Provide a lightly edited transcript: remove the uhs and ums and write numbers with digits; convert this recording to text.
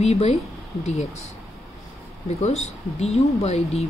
By dx, because du by dv.